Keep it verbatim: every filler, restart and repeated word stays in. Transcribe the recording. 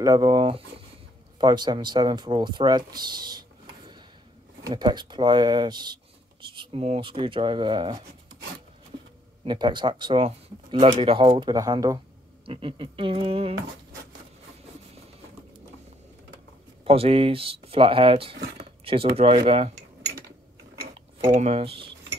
Level, five seven seven for all threads, Knipex pliers, small screwdriver, Knipex hacksaw, lovely to hold with a handle. Mm-mm-mm. Posies, flathead, chisel driver, formers.